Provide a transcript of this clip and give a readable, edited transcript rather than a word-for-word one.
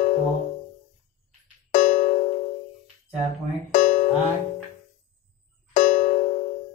તો 4.8.